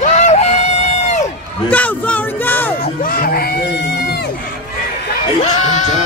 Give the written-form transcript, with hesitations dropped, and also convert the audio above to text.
Go, Zari, go!